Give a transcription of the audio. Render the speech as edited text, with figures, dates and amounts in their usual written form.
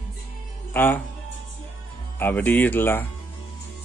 a abrirla.